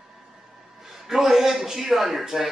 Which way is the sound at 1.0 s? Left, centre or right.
Centre.